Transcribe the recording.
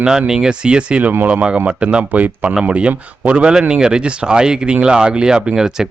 நீங்கள் சிஎஸ்சி மூலமாக மட்டும்தான் போய் பண்ண முடியும். ஒருவேளை நீங்கள் ரெஜிஸ்டர் ஆகிக்கிறீங்களா ஆகலையா அப்படிங்கிறத செக்.